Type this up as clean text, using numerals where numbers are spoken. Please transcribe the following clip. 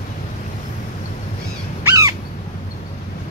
(no speech)